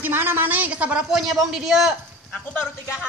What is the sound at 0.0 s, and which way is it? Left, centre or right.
A woman's voice, right.